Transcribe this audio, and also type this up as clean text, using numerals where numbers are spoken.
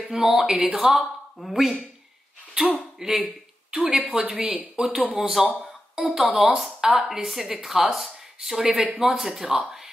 Et les draps, oui. Tous les produits autobronzants ont tendance à laisser des traces sur les vêtements, etc.